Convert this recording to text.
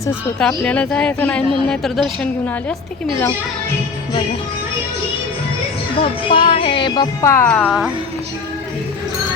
असंच होतं, आपल्याला जायचं नाही म्हणून, नाही तर दर्शन घेऊन आले असते की मी जाऊन. बघा, बाप्पा आहे बाप्पा.